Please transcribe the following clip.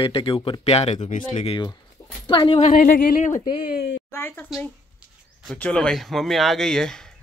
बेटे के ऊपर प्यार है तुम्हें, इसलिए गई हो. पाणी भरायला गेले होते, जायचंच नाही. तो चलो भाई, मम्मी आ गई है.